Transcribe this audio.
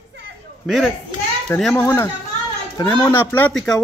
Mire, teníamos una plática.